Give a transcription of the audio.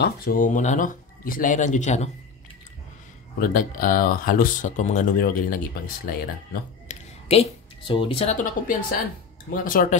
No? So muna, no, islayran jud siya, no. Murag halos sa atong mga numero gali nagipang slayran, no. Okay? So di sa nato na kumpiyansaan, mga kaswerte.